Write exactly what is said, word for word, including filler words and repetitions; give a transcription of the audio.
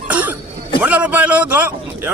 మూడు వందల రూపాయలు దో.